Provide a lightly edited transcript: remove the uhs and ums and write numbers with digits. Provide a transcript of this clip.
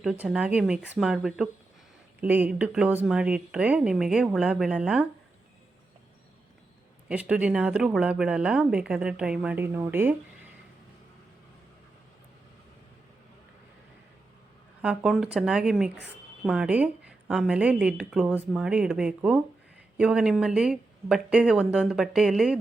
ಚೆನ್ನಾಗಿ ಮಿಕ್ಸ್ ಮಾಡಿಬಿಟ್ಟು lid close ಮಾಡಿ ಇಟ್ಟರೆ ನಿಮಗೆ ಹುಳ ಬೀಳಲ್ಲ. ಎಷ್ಟು ದಿನ ಆದರೂ ಹುಳ ಬೀಳಲ್ಲ. ಬೇಕಾದರೆ ಟ್ರೈ ಮಾಡಿ ನೋಡಿ. ಹಾಕ್ಕೊಂಡು ಚೆನ್ನಾಗಿ ಮಿಕ್ಸ್ ಮಾಡಿ ಆಮೇಲೆ ಲಿಡ್ ಕ್ಲೋಸ್ ಮಾಡಿ ಇಡಬೇಕು. ಇವಾಗ ನಿಮ್ಮಲ್ಲಿ ಬಟ್ಟೆ ಒಂದೊಂದು ಬಟ್ಟೆಯಲ್ಲಿ.